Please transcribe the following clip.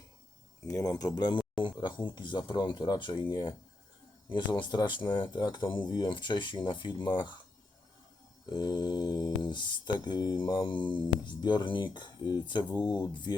Nie mam problemu. Rachunki za prąd raczej nie są straszne. Tak jak to mówiłem wcześniej na filmach. Mam zbiornik CWU.